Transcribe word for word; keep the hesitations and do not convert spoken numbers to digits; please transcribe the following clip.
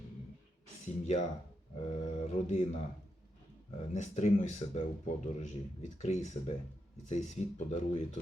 Сім'я, е, родина. Е, Не стримуй себе у подорожі, відкрий себе, і цей світ подарує тобі.